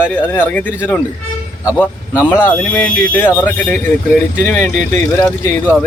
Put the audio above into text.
അതിന് ഇറങ്ങി തിരിച്ചിട്ടുണ്ട്. അപ്പോൾ നമ്മൾ അതിന് വേണ്ടിയിട്ട് അവരുടെ ക്രെഡിറ്റിന് വേണ്ടിയിട്ട് ഇവരത് ചെയ്തു.